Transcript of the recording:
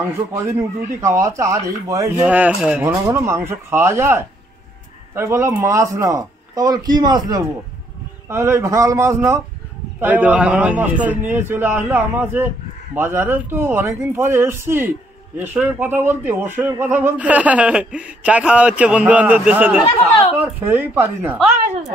মাংস কদিন উঠে উঠে খাওয়া হচ্ছে, আর এই বয়সে ঘন ঘন মাংস খাওয়া যায়? তাই বললাম মাছ নাও। তা বল কি মাছ নেবো? তাহলে ওই ভাঙাল মাছ নাও। তাই ভাঙাল মাছটা নিয়ে চলে আসলো। আমার সে বাজারে তো অনেকদিন পরে এসছি, এর সঙ্গে কথা বলতে ওর সঙ্গে কথা বলতে চা খাওয়া হচ্ছে বন্ধু বান্ধবদের সাথে। চা তো আর খেয়েই পারি না।